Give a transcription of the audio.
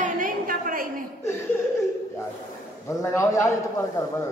है ना इनका पढ़ाई में। यार बल लगाओ यार, ये तो बड़ गड़बड़।